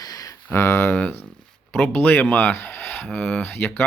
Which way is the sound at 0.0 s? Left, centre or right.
Left.